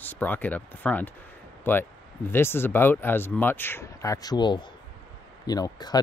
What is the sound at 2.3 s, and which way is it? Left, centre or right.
Speech, centre.